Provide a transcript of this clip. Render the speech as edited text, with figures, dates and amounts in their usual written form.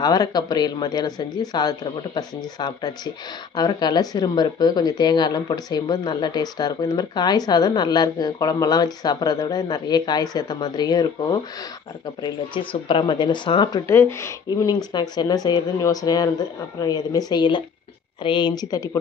அவரைக்காய் பொரியல் மத்தியானம் செஞ்சு சாதத்தில் போட்டு பசைஞ்சு சாப்பிட்டாச்சு. அவரைக்காயில் சிறும்பருப்பு கொஞ்சம் தேங்காயெல்லாம் போட்டு செய்யும்போது நல்லா டேஸ்ட்டாக இருக்கும். இந்த மாதிரி காய் சாதம் நல்லா இருக்குங்க. குழம்பெல்லாம் வச்சு சாப்பிட்றத விட நிறைய காய் சேர்த்த மாதிரியும் இருக்கும். அவரைக்காய் பொரியல் வச்சு சூப்பராக மத்தியானம் சாப்பிட்டுட்டு ஈவினிங் ஸ்நாக்ஸ் என்ன செய்கிறதுன்னு யோசனையாக இருந்து அப்புறம் எதுவுமே செய்யலை. நிறைய இஞ்சி தட்டி போட்டு.